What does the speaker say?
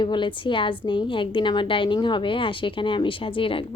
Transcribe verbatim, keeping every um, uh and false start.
বলেছি আজ নেই, একদিন আমার ডাইনিং হবে আর সেখানে আমি সাজিয়ে রাখবো।